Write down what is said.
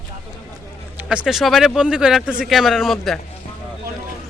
আজকে সবাই বন্দি করে রাখতেছি ক্যামেরার মধ্যে।